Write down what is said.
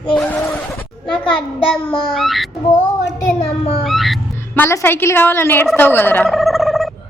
నేను నాకు అద్దమ్మా, బో కొట్టిందమ్మా. మళ్ళీ సైకిల్ కావాలని ఏడుస్తావు కదరా.